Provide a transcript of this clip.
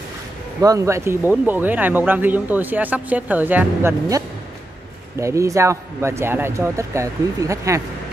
Vâng, vậy thì 4 bộ ghế này Mộc Nam Huy chúng tôi sẽ sắp xếp thời gian gần nhất để đi giao và trả lại cho tất cả quý vị khách hàng.